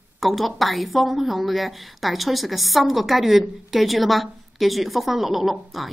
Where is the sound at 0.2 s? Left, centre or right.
Centre.